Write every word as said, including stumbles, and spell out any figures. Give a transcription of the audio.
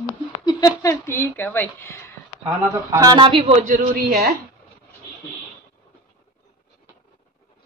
ठीक है भाई, खाना तो खाना खाना भी बहुत जरूरी है।